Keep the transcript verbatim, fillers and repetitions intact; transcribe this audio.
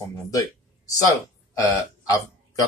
What I'm gonna do. So, uh, I've got